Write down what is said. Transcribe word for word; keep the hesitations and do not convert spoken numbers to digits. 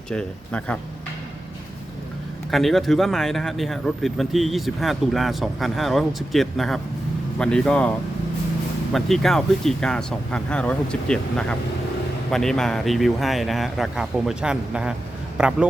J นะครับ คันนี้ก็ถือว่าใหม่นะฮะนี่ฮะรถผลิตวันที่ ยี่สิบห้า ตุลา สองพันห้าร้อยหกสิบเจ็ด นะครับ วันนี้ก็ วันที่ เก้า พฤศจิกา สองพันห้าร้อยหกสิบเจ็ด นะครับ วันนี้มารีวิวให้นะฮะราคาโปรโมชั่นนะฮะปรับโล